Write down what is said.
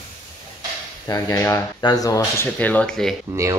Tak da ja, danes bomo se še peljali tleh dnev.